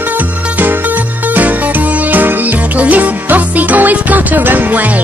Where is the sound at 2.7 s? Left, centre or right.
Right.